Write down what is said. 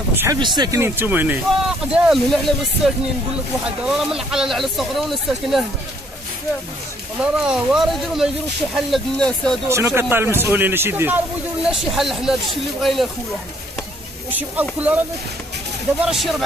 شحال باش ساكنين نتوما هنا؟ قدام هنا حنا باش ساكنين، نقول لك واحد راه من العقل أنا على الصغرى وأنا ساكن هنا. أنا راه وارا يديروا ما يديروش شي حل لهاد الناس هادو. شنو كطالب المسؤولين اش يديروا؟ كنطالبوا يديروا لنا شي حل، حنا هادشي اللي بغينا خويا حنا. واش يبقاو كل راه دابا راه شي.